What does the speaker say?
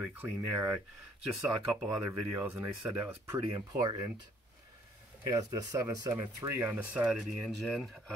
Clean there. I just saw a couple other videos and they said that was pretty important. It has the 773 on the side of the engine.